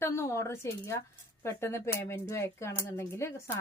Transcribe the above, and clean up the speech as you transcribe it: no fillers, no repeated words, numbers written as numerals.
പെട്ടെന്ന് ഓർഡർ ചെയ്യുക, പെട്ടെന്ന് പേയ്മെന്റും അയക്കുകയാണെന്നുണ്ടെങ്കിൽ.